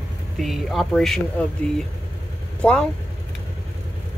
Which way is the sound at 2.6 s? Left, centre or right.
Centre.